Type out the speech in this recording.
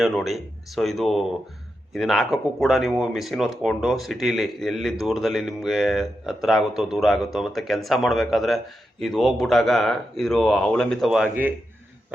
ನೋಡಿ. ಸೊ ಇದನ್ನು ಹಾಕೋಕ್ಕೂ ಕೂಡ ನೀವು ಮಿಷಿನ್ ಹೊತ್ಕೊಂಡು ಸಿಟೀಲಿ ಎಲ್ಲಿ ದೂರದಲ್ಲಿ ನಿಮಗೆ ಹತ್ರ ಆಗುತ್ತೋ ದೂರ ಆಗುತ್ತೋ, ಮತ್ತು ಕೆಲಸ ಮಾಡಬೇಕಾದ್ರೆ ಇದು ಹೋಗ್ಬಿಟ್ಟಾಗ ಇದ್ರ ಅವಲಂಬಿತವಾಗಿ.